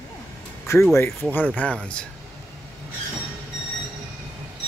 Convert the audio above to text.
Crew weight 400 pounds.